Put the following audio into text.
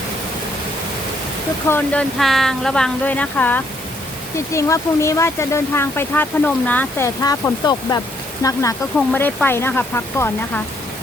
ทุกคนเดินทางระวังด้วยนะคะ จริงๆว่าพรุ่งนี้ว่าจะเดินทางไปธาตุพนมนะ แต่ถ้าฝนตกแบบหนักๆก็คงไม่ได้ไปนะคะ พักก่อนนะคะ